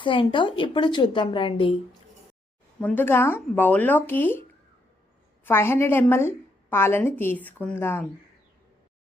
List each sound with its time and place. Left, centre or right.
0.0 s a woman's voice: left
2.8 s a woman's voice: centre
5.5 s a woman's voice: centre